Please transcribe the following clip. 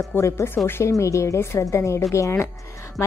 കുറിപ്പ് സോഷ്യൽ മീഡിയയുടെ ശ്രദ്ധ നേടുകയാണ്.